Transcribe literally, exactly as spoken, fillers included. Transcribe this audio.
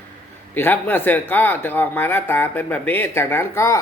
นี่ครับเมื่อเสร็จก็จะออกมาหน้าตาเป็นแบบนี้ จากนั้นก็